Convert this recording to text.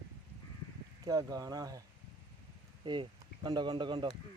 ക്യാ ഗാനാ ഹെ. കണ്ടോ കണ്ടോ കണ്ടോ.